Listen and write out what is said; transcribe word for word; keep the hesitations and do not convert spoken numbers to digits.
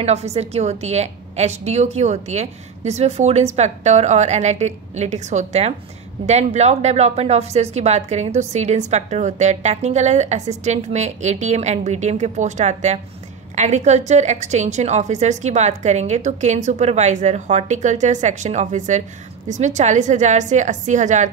Officer की होती है, H D O की होती है, जिसमें फूड इंस्पेक्टर और एनालिटिक्स होते हैं। Then block development officers की बात करेंगे तो सीड इंस्पेक्टर होते हैं। टेक्निकल असिस्टेंट में A T M and B T M के पोस्ट आते हैं। Agriculture extension officers की बात करेंगे तो cane supervisor, horticulture section officer, जिसमें चालीस हज़ार से अस्सी हज़ार।